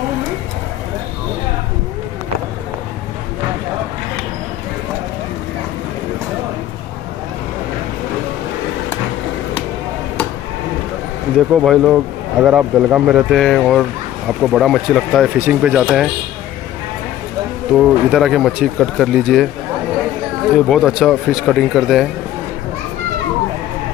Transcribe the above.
देखो भाई लोग, अगर आप बेलगाम में रहते हैं और आपको बड़ा मच्छी लगता है, फिशिंग पे जाते हैं, तो इधर आके मच्छी कट कर लीजिए। ये बहुत अच्छा फिश कटिंग करते हैं।